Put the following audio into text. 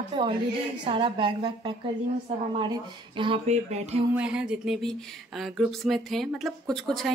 पे ऑलरेडी सारा बैग वैग पैक कर ली हूँ। सब हमारे यहाँ पे बैठे हुए हैं जितने भी ग्रुप्स में थे, मतलब कुछ कुछ है।